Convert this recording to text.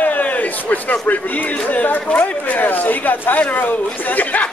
He switched up raping. He is raping that shit. He got tired of Raul. He said,